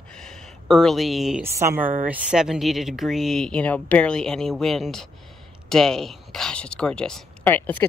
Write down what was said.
Early summer, 70 degree, you know, barely any wind day. Gosh, it's gorgeous. All right, let's get